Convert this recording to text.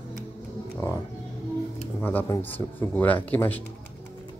Ó, não vai dar pra me segurar aqui, mas.